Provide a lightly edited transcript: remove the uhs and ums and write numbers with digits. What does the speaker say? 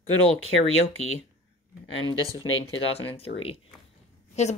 Good old karaoke. And this was made in 2003. Here's a